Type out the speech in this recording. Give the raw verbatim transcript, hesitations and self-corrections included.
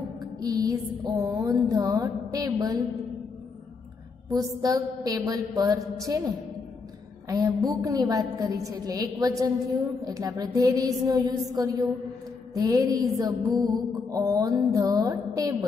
Is on the table. પુસ્તક table પર છે ને? અહીંયા બુકની વાત કરી છે એટલે એક વચન થયું, એટલે આપણે there ઇઝનો યુઝ કર્યો. There is a book on the table.